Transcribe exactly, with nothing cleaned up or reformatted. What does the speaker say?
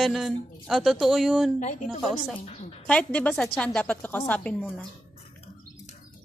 Ganun. Oh, totoo yun. Kahit dito Nakausap. ganun eh. Kahit 'di ba sa tiyan, dapat kakausapin muna.